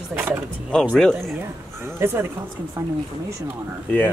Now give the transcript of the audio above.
She's like 17. Oh, really? Yeah. That's why the cops can find no information on her. Yeah.